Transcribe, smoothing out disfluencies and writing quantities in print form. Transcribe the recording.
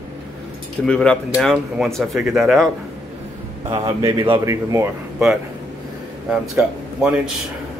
to move it up and down, and once I figured that out, made me love it even more. But it's got 1 inch.